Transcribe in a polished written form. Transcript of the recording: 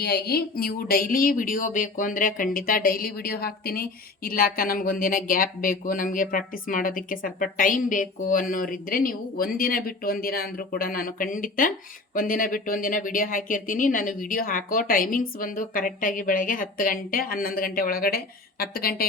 ನೀವು daily video ಬೇಕು ಅಂದರೆ ಖಂಡಿತ ಡೈಲಿ ವಿಡಿಯೋ ಹಾಕ್ತೀನಿ. ಇಲ್ಲ ಅಕ್ಕ, ನಮಗೊಂದಿನ ಗ್ಯಾಪ್ ಬೇಕು, ನಮಗೆ ಪ್ರಾಕ್ಟೀಸ್ ಮಾಡೋದಕ್ಕೆ ಸ್ವಲ್ಪ ಟೈಮ್ ಬೇಕು ಅನ್ನೋರಿದ್ದರೆ ನೀವು ಒಂದಿನ ಬಿಟ್ಟು ಒಂದಿನ ಅಂದರೂ ಕೂಡ ನಾನು ಖಂಡಿತ ಒಂದಿನ ಬಿಟ್ಟು ಒಂದಿನ ವಿಡಿಯೋ ಹಾಕಿರ್ತೀನಿ. ನಾನು ವಿಡಿಯೋ ಹಾಕೋ ಟೈಮಿಂಗ್ಸ್ ಬಂದು ಕರೆಕ್ಟಾಗಿ ಬೆಳಗ್ಗೆ 10 ಗಂಟೆ, 11 ಗಂಟೆ ಒಳಗಡೆ, 10 ಗಂಟೆ.